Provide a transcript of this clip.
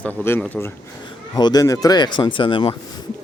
Година теж. Години 3, як сонця нема.